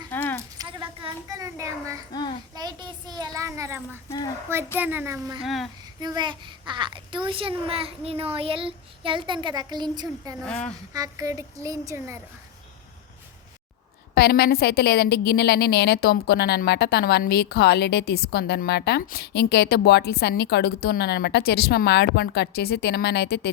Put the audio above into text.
అక్కడ ఒక అంకుల్ ఉండే అమ్మ, లైట్ వేసి ఎలా అన్నారమ్మా. వద్దన్నానమ్మా. నువ్వే ట్యూషన్ నేను వెళ్తాను కదా, అక్కడ నుంచి ఉంటాను, అక్కడికి నుంచి ఉన్నారు. పని మనిషి అయితే లేదండి, గిన్నెలన్నీ నేనే తోముకున్నాను అనమాట. తను 1 వీక్ హాలిడే తీసుకుందనమాట. ఇంకైతే బాటిల్స్ అన్నీ కడుగుతున్నాను అనమాట. చరిష్మా మామిడి పండు కట్ చేసి తినమని అయితే.